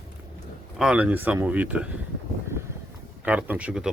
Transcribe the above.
Ale niesamowity. Karton przygotowany.